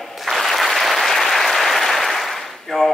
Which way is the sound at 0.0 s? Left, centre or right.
Centre.